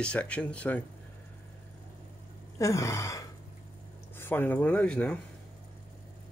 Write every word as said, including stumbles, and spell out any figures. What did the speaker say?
Section, so ah, find another one of those now.